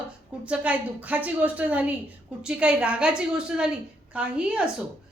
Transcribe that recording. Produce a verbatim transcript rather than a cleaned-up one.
कुठचं काय दुःखाची गोष्ट झाली, कुठची काही रागाची गोष्ट झाली, काहीही असो.